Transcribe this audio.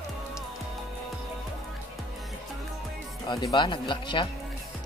O, di ba? Nag-lock siya.